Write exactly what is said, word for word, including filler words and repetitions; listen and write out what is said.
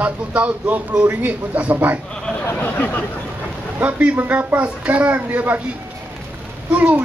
Satu tahun dua puluh ringgit pun tak sampai. Tapi mengapa sekarang dia bagi? Dulu.